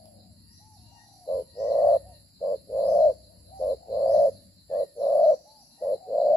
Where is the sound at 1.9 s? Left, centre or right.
Centre.